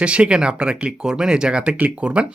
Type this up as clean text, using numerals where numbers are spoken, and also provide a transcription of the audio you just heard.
সেখানে আপনারা ক্লিক করবেন, এই জায়গাতে ক্লিক করবেন।